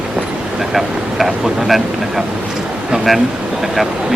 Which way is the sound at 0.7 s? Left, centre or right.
Centre.